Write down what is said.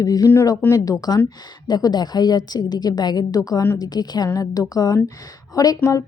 বিভিন্ন রকমের দোকান দেখো দেখাই যাচ্ছে। এদিকে ব্যাগের দোকান, ওদিকে খেলনার দোকান, হরেক মাল।